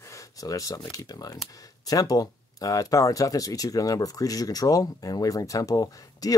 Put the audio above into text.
So that's something to keep in mind. Temple, it's power and toughness for each equal number of creatures you control. And Wavering Temple, deal